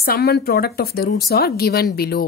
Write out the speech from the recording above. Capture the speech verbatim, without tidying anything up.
Sum and product of the roots are given below.